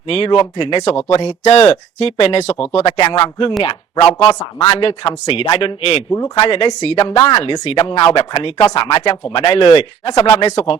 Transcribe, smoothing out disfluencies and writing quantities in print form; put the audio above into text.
นี้รวมถึงในส่วนของตัว texture ที่เป็นในส่วนของตัวตะแกรงรังผึ้งเนี่ยเราก็สามารถเลือกทำสีได้ด้วยนั่นเอง คุณลูกค้าอยากได้สีดำด้านหรือสีดำเงาแบบคันนี้ก็สามารถแจ้งผมมาได้เลย และสำหรับในส่วนของ